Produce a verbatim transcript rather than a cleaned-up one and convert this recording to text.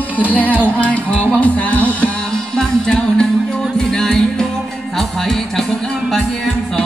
ขึ้นแล้วอายขอเว้าสาวถามบ้านเจ้านั้นอยู่ที่ไหนลูกสาวไผ่ชาวคงงามปานแย้มส